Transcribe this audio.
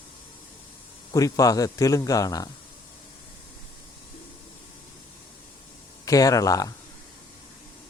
குறிப்பாக தெலுங்கானா, கேரளா.